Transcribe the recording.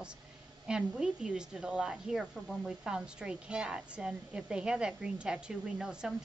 And we've used it a lot here for when we found stray cats. And if they have that green tattoo, we know something.